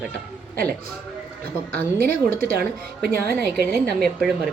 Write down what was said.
കേട്ടോ, അല്ലേ? അപ്പം അങ്ങനെ കൊടുത്തിട്ടാണ് ഇപ്പം ഞാനായിക്കഴിഞ്ഞാൽ എന്റെ അമ്മ എപ്പോഴും പറയും.